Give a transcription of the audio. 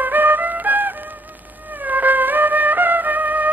(no speech)